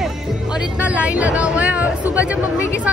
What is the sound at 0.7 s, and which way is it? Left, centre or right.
Speech, centre.